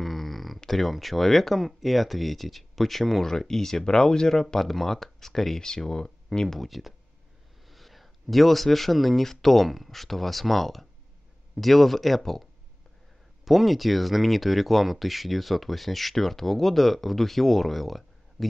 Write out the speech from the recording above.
Трем человекам и ответить, почему же Easy браузера под Mac, скорее всего, не будет. Дело совершенно не в том, что вас мало. Дело в Apple. Помните знаменитую рекламу 1984 года в духе Оруэлла, где